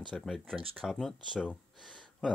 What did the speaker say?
Inside my drinks cabinet, so, well,